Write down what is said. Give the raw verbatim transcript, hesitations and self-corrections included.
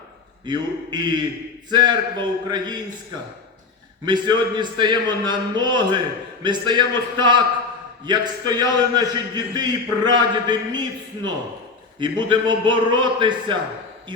і, і церква українська. Ми сьогодні стаємо на ноги, ми стаємо так, як стояли наші діди і прадіди, міцно, і будемо боротися.